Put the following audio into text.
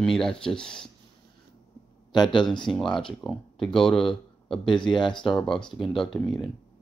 Me, that doesn't seem logical to go to a busy ass Starbucks to conduct a meeting.